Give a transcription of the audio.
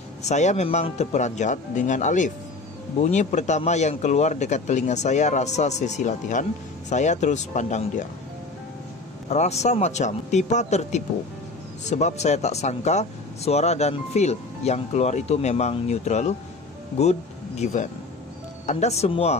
Saya memang terperanjat dengan Aliff. Bunyi pertama yang keluar dekat telinga saya rasa sesi latihan, saya terus pandang dia. Rasa macam tipa tertipu. Sebab saya tak sangka suara dan feel yang keluar itu memang neutral, good given. Anda semua.